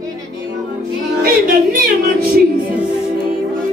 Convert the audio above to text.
In the name of Jesus.